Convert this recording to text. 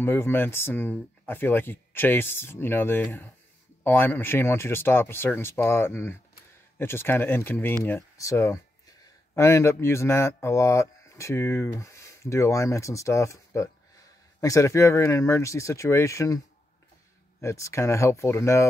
Movements, and I feel like you chase, you know, the alignment machine wants you to stop a certain spot, and it's just kind of inconvenient. So I end up using that a lot to do alignments and stuff. But like I said, if you're ever in an emergency situation, it's kind of helpful to know.